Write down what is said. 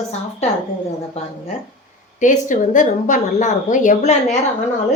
சாஃப்டாக இருக்குங்கிறத பாருங்கள். டேஸ்ட்டு வந்து ரொம்ப நல்லாயிருக்கும். எவ்வளோ நேரம் ஆனாலும்.